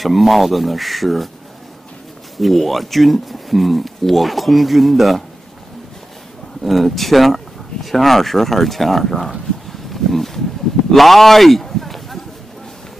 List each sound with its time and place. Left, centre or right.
0.0 s speech: centre
2.3 s speech: centre
6.6 s speech: centre
9.7 s a sound: centre